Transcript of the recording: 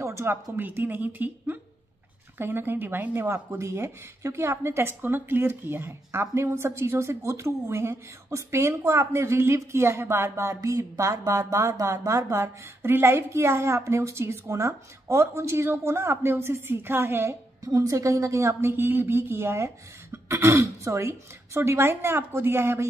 और जो आपको मिलती नहीं थी, कहीं ना कहीं डिवाइन ने वो आपको दी है, क्योंकि आपने टेस्ट को ना क्लियर किया है, आपने उन सब चीज़ों से गो थ्रू हुए हैं, उस पेन को आपने रिलीव किया है, बार बार भी, बार बार बार बार बार बार रिलाइव किया है आपने उस चीज़ को ना, और उन चीज़ों को ना आपने उनसे सीखा है, उनसे कहीं ना कहीं आपने हील भी किया है। Sorry, so divine ने आपको दिया है भाई।